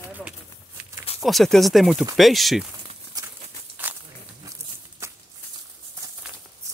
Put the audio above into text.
Com certeza tem muito peixe.